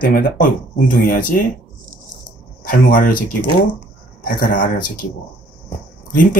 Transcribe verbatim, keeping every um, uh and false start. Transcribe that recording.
때마다 어휴, 운동해야지. 발목 아래로 제끼고 발가락 아래로 제끼고 그리고 힘.